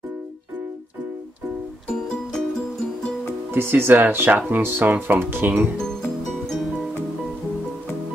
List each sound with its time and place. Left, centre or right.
3.5 s speech: right